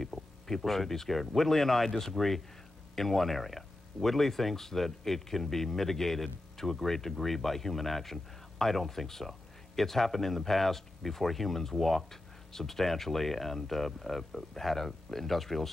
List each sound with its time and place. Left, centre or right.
0.1 s vehicle: centre
0.7 s speech: centre